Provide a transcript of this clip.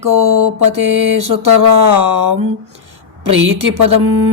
కోపతే సుతరాం ప్రీతిపదం.